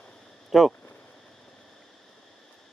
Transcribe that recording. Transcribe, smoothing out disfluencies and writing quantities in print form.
ចូល។